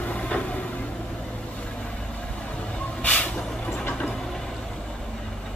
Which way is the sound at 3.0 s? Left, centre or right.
Left.